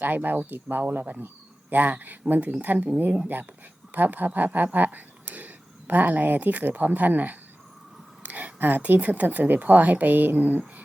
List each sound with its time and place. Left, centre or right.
0.0 s speech: right
3.9 s speech: right
8.2 s a sound: right
9.0 s speech: right